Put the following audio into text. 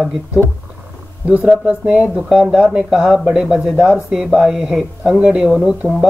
ಆಗಿತ್ತು. दूसरा प्रश्न, दुकानदार ने कहा बड़े मजेदार सेब आए हैं. ಅಂಗಡಿಯವನು ತುಂಬಾ.